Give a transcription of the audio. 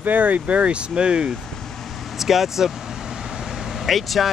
Very, very smooth. It's got some HI.